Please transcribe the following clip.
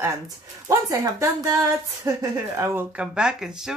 And once I have done that, I will come back and show